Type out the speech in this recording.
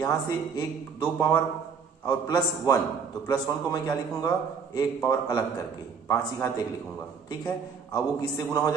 यहाँ से 1 2 पावर और +1, तो +1 को मैं क्या लिखूंगा, एक पावर अलग करके 5 की घात 1 लिखूंगा, ठीक है। अब वो किससे गुना हो जाएगा?